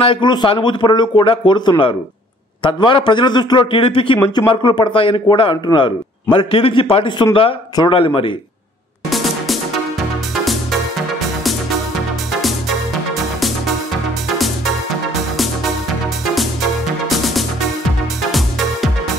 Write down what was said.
నాయకులు, సానుభూతి పరులు కూడా కోరుతున్నారు. తద్వారా ప్రజల దృష్టిలో టీడీపీకి మంచి మార్కులు పడతాయని కూడా అంటున్నారు. మరి టీడీపీ పాటిస్తుందా చూడాలి మరి.